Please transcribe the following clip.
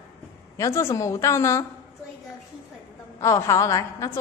你要做什么舞蹈呢？做一个劈腿的动作。哦，好，来，那做。